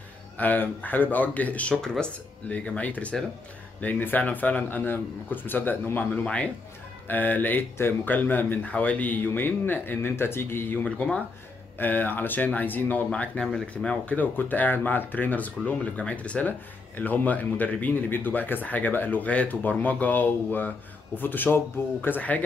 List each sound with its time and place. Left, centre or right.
0.4 s speech: left
6.2 s speech: centre
7.1 s speech: left
10.8 s speech: centre
11.8 s speech: left
13.4 s speech: centre
14.1 s speech: left